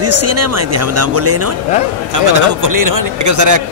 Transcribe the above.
හදිස්සියේ නෑ මම ඉතින් හැමදාම පොලේ එනවනේ. ඈ? හැමදාම පොලේ එනවනේ. එක සැරයක්.